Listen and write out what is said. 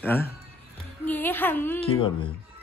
के गर्दै?